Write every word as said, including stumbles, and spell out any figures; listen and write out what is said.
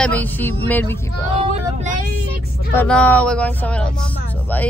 She made me keep it on. But now we're going somewhere else. So bye.